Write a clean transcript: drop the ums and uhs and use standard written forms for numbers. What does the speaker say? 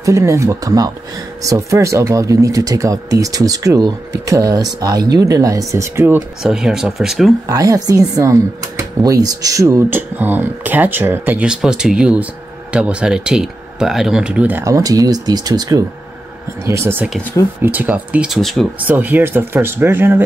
Filament will come out. So first of all, you need to take out these two screws because I utilize this screw. So here's our first screw. I have seen some ways to catcher that you're supposed to use double-sided tape, but I don't want to do that. I want to use these two screws. And here's the second screw. You take off these two screws. So here's the first version of it.